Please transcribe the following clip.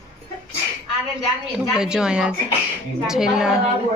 તો જો અહીંયા છેલ્લા.